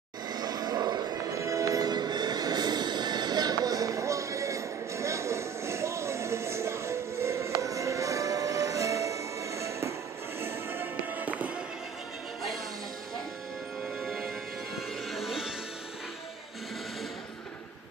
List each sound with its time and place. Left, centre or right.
0.3 s music: right
1.4 s music: right
10.4 s fireworks: right
14.0 s music: centre